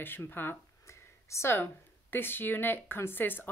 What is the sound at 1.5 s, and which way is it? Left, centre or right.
Speech, left.